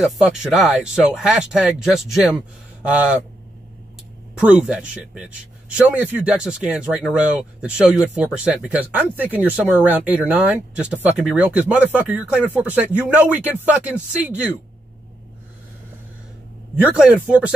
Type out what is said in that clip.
The fuck should I? So hashtag JustJim, prove that shit, bitch. Show me a few DEXA scans right in a row that show you at 4%, because I'm thinking you're somewhere around 8 or 9, just to fucking be real, because motherfucker, you're claiming 4%. You know we can fucking see you. You're claiming 4%